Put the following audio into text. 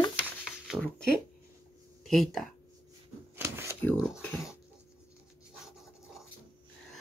이렇게 돼 있다. 요렇게.